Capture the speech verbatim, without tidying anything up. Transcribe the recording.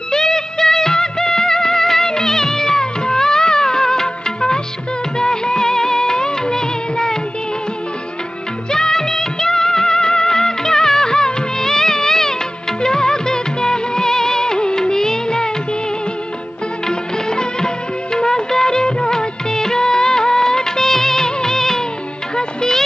दिल सुलगने लगा, अश्क बहने लगे, जाने क्या क्या हमें लोग कहने लगे, मगर रोते रोते हंसी।